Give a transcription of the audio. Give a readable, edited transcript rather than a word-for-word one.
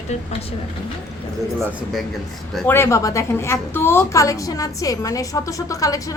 এটার পাশে রাখেন, হ্যাঁ। যেগুলো আছে ব্যাঙ্গেলস। ওরে বাবা, দেখেন এত কালেকশন আছে, মানে শত শত কালেকশন।